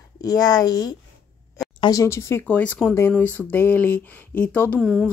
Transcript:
E aí a gente ficou escondendo isso dele e todo mundo.